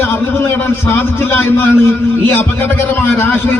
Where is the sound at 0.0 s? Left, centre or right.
Left.